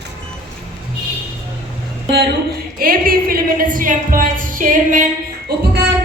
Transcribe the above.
గారు, AP film industry employees chairman Upkar.